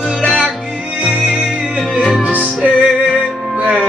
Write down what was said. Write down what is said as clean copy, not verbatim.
Would I give to say?